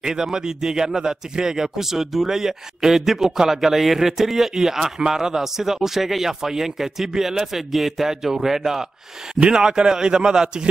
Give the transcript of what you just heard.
Ciidamadii deegaanada Tigreega kusoo duulay ee dib u kala galay Eritrea iyo Axmaarada, sida uu sheegay afhayeenka TPLF Getachew Reda. Dhinaca kale, ciidamada.